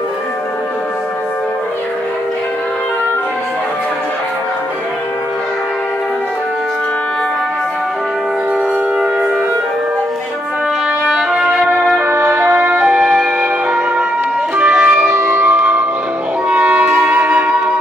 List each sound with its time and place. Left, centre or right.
8.9 s music: centre
11.1 s music: centre
12.2 s music: right
13.0 s music: centre
15.1 s music: right; by 17.7 s centre